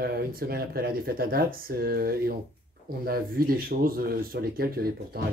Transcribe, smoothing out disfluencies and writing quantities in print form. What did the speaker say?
Une semaine après la défaite à Dax, et on a vu des choses sur lesquelles tu avais pourtant